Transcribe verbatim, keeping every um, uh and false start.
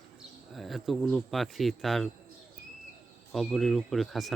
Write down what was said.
এতগুলো পাখি তার কবরের উপরে খাঁচার।